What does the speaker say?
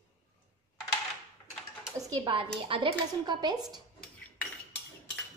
उसके बाद ये अदरक लहसुन का पेस्ट।